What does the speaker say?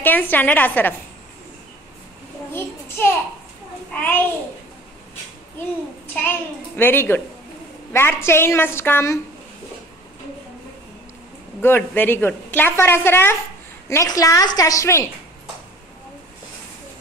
Second standard Asaraf. H I N chain. Very good. Where chain must come? Good, very good. Clap for Asaraf. Next, last Ashwin.